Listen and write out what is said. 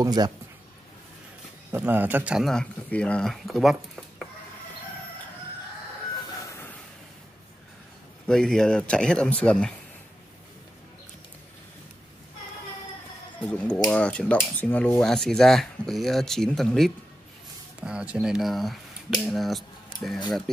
Vuông dẹp, rất là chắc chắn, là cực kỳ là cơ bắp. Dây thì chạy hết âm sườn này. Sử dụng bộ chuyển động Shimano Asiza với 9 tầng lip. Trên này là để gạt.